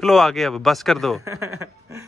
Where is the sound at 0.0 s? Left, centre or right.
Centre.